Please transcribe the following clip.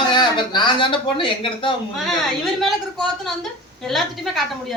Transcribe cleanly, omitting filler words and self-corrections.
நான் சண்டை போடணும் எங்க தான் இவர் மேல இருக்கிற கோவத்தை நான் வந்து எல்லாத்துட்டையுமே காட்ட முடியாது.